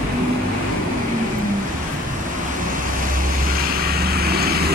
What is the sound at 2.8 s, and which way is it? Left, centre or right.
Vehicle, right.